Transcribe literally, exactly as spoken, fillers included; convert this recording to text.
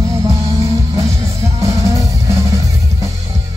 My precious time.